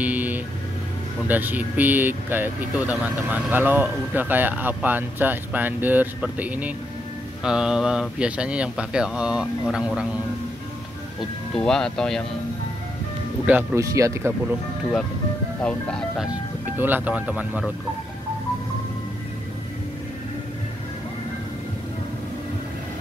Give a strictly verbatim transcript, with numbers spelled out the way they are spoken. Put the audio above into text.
Honda Civic kayak gitu teman-teman. Kalau udah kayak Avanza, Xpander seperti ini, eh, biasanya yang pakai orang-orang tua atau yang udah berusia tiga puluh dua tahun ke atas. Begitulah teman-teman menurutku.